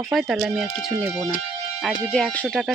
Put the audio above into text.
হয় তাহলে আমি আর কিছু নেব না। আর যদি 100 টাকা।